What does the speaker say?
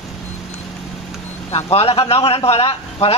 พอแล้วครับน้องคนนั้นพอแล้วพอแล้ว